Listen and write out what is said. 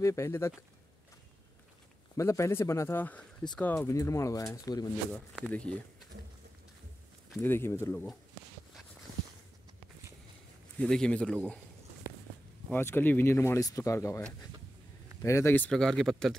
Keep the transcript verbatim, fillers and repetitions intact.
ये पहले तक मतलब पहले से बना था, इसका विनिर्माण हुआ है सूर्य मंदिर का। ये देखिए, ये देखिए मित्र लोगों, ये देखिए मित्र लोगों, आजकल ये विनिर्माण इस प्रकार का हुआ है। पहले तक इस प्रकार के पत्थर थे।